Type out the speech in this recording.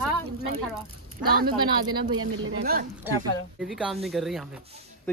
गाँव में बना देना भैया, मिल रहता। ये भी काम नहीं कर रही यहाँ पे।